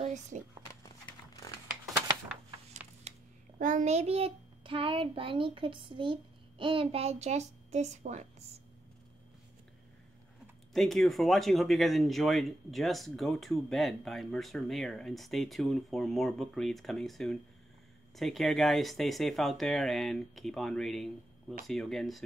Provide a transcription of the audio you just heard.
Go to sleep. Well, maybe a tired bunny could sleep in a bed just this once. Thank you for watching. Hope you guys enjoyed Just Go to Bed by Mercer Mayer, and stay tuned for more book reads coming soon. Take care, guys. Stay safe out there and keep on reading. We'll see you again soon.